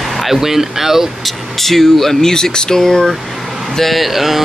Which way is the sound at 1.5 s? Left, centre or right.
Centre.